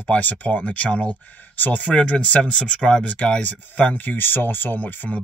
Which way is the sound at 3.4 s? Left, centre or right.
Left.